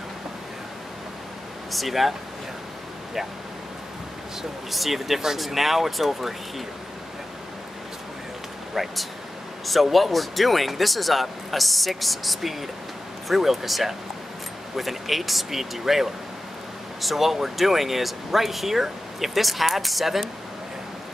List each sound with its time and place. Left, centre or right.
1.7 s speech: centre
4.6 s speech: centre
8.8 s speech: centre